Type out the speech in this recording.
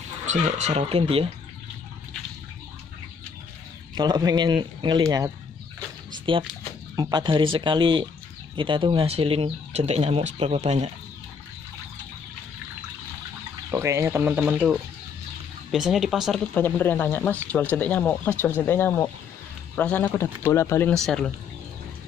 Serokin dia. Kalau pengen ngelihat setiap 4 hari sekali kita tuh ngasilin jentik nyamuk seberapa banyak. Kok kayaknya teman-teman tuh biasanya di pasar tuh banyak bener yang tanya, "Mas jual jentik nyamuk, Mas jual jentik nyamuk." Perasaan aku udah bola-balik nge-share loh.